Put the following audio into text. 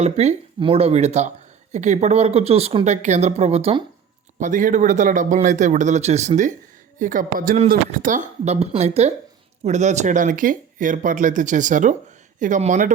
కలిపి మూడో విడత. ఇక ఇప్పటి వరకు చూసుకుంటే కేంద్ర ప్రభుత్వం 17 విడతల డబ్బులను అయితే విడుదల చేసింది. ఇక 18 విడత డబ్బులను అయితే విడుదల చేయడానికి ఏర్పాట్లు అయితే చేశారు. ఇక మొన్నటి